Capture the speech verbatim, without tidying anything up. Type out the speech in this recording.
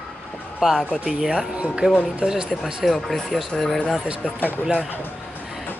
Para cotillear. Jo, qué bonito es este paseo, precioso, de verdad, espectacular.